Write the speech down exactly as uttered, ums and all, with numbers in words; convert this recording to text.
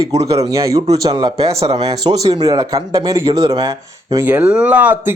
கொடுக்குறவங்க, யூடியூப் சேனலில் பேசுகிறவன், சோசியல் மீடியாவில் கண்ட மாரி எழுதுறவன், இவங்க எல்லாத்துக்கும்.